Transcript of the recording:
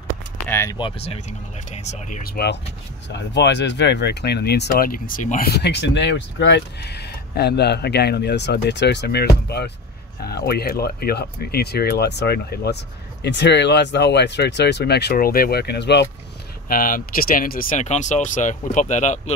And your wipers and everything on the left-hand side here as well. So the visor is very, very clean on the inside. You can see my reflection there, which is great. And again on the other side there too, so mirrors on both. All your headlight, your interior lights, sorry, not headlights, interior lights the whole way through too, so we make sure all they're working as well. Just down into the center console, so we pop that up.